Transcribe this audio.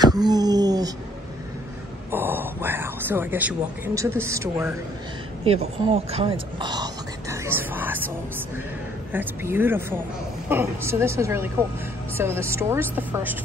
Cool. Oh, wow. So I guess you walk into the store. You have all kinds. Oh, look at these fossils. That's beautiful. So this is really cool. So the store is the first